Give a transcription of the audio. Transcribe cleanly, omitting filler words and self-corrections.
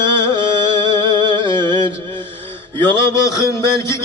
Yola bakın belki.